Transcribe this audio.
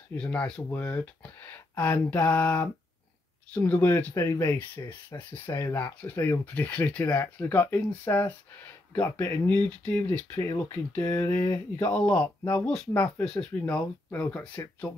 Use a nicer word. And some of the words are very racist, let's just say that. So it's very unpredictable to that. So we've got incest, you've got a bit of nudity with this pretty looking dirty, you got a lot. Now, Russ Mathers, as we know, well, got sipped up.